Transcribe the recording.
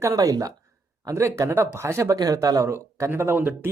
ಕನ್ನಡ ಇಲ್ಲ. ಅಂದರೆ ಕನ್ನಡ ಭಾಷೆ ಬಗ್ಗೆ ಹೇಳ್ತಾ ಇಲ್ಲ ಅವರು, ಕನ್ನಡದ ಒಂದು.